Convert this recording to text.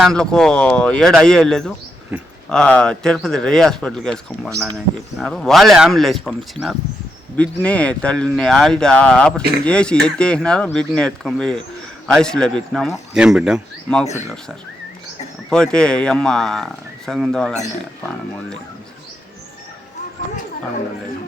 దాంట్లో ఏడు అయ్యలేదు. తిరుపతి రై హాస్పిటల్కి వేసుకోమని చెప్పినారు. వాళ్ళే అంబులెన్స్ పంపించినారు. బిడ్డని తల్లిని ఆవిడ ఆపరేషన్ చేసి ఎత్తేసినారు. బిడ్డని ఎత్తుకొని పోయి ఐసీలో పెట్టినాము. ఏం బిడ్డ? మగ పిల్లలు సార్. పోతే ఈ అమ్మ సగం దోళని ప్రాణం వదిలేసింది సార్. ప్రాణం వదిలేసింది.